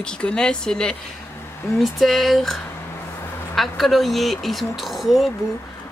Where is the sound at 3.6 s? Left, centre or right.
Centre.